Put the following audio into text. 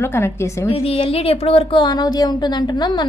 Connect చేసాము. ఇది LED ఎప్పటి వరకు ఆన్ అవుతూ ఉంటుంది అంటున్నాం. మనం.